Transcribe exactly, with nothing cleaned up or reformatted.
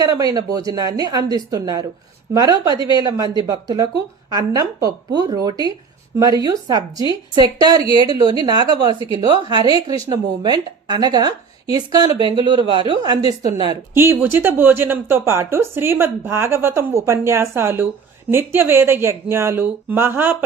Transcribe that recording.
రుచికరమైన భోజనాన్ని అందిస్తున్నారు. మరో పదివేల మంది భక్తులకు అన్నం, పప్పు, రోటి మరియు సబ్జీ సెక్టార్ ఏడులోని నాగవాసుకిలో హరే కృష్ణ మూవ్మెంట్ అనగా ఇస్కాన్ బెంగళూరు వారు అందిస్తున్నారు. ఈ ఉచిత భోజనంతో పాటు శ్రీమద్ భాగవతం ఉపన్యాసాలు, నిత్య వేద యజ్ఞాలు, మహా.